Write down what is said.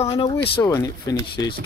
Final whistle and it finishes.